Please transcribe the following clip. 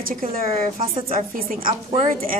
Articular facets are facing upward.